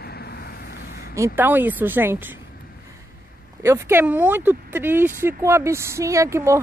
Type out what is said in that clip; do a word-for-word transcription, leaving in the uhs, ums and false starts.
Então isso, gente. Eu fiquei muito triste com a bichinha que morreu.